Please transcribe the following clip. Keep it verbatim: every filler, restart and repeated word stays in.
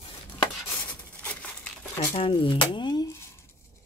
자상이에.